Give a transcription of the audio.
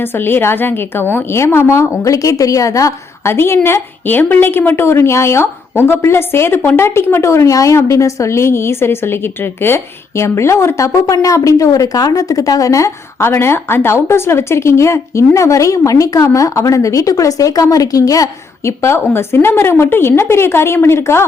சொல்லி ராஜா கேட்கவும், ஏன் மாமா உங்களுக்கே தெரியாதா? அது என்ன என் பிள்ளைக்கு மட்டும் ஒரு நியாயம், உங்க பிள்ளை சேது பொண்டாட்டிக்கு மட்டும் ஒரு நியாயம் அப்படின்னு சொல்லி இங்க ஈஸ்வரி சொல்லிக்கிட்டு இருக்கு. என் பிள்ளை ஒரு தப்பு பண்ண அப்படின்ற ஒரு காரணத்துக்கு தானே அவனை அந்த அவுட் ஹவுஸ்ல வச்சிருக்கீங்க. இன்ன வரையும் மன்னிக்காம அவனை அந்த வீட்டுக்குள்ள சேர்க்காம இருக்கீங்க. இப்ப உங்க சின்ன மருமக மட்டும் என்ன பெரிய காரியம் பண்ணிருக்கா?